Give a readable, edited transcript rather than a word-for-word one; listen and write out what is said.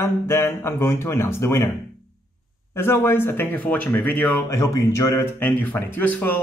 And then I'm going to announce the winner. As always, I thank you for watching my video. I hope you enjoyed it and you find it useful.